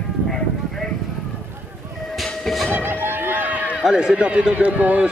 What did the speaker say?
Allez, c'est parti donc pour.